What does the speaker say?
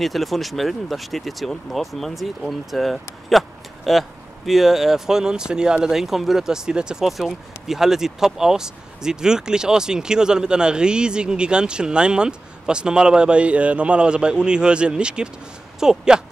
Hier telefonisch melden, das steht jetzt hier unten drauf, wie man sieht. Und wir freuen uns, wenn ihr alle da hinkommen würdet. Das ist die letzte Vorführung. Die Halle sieht top aus, sieht wirklich aus wie ein Kinosaal mit einer riesigen, gigantischen Leinwand, was normalerweise bei Uni-Hörsälen nicht gibt. So, ja.